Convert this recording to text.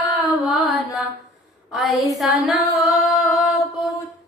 कवन ऐसन हो।